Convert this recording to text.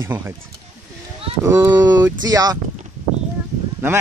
Volt. Szia! Na.